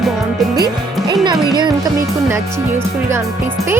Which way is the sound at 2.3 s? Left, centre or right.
Centre.